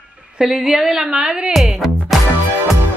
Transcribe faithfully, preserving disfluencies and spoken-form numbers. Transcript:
¡Feliz Día de la Madre!